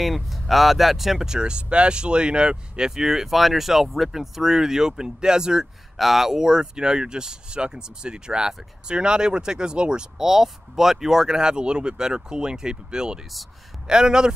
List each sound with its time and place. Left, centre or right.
0.0 s speech: centre